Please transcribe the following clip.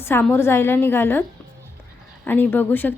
सामोर जायला निघालो आणि बघू शकता.